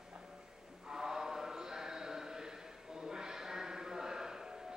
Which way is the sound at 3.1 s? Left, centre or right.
Right.